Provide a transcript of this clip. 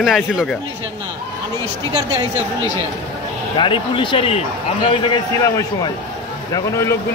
আইছিল কে? পুলিশের না, মানে স্টিকার দেখাইছে পুলিশের। গাড়ি পুলিশেরই। আমরা ওই জায়গায় ছিলাম ওই সময় যখন ওই লোকগুলো।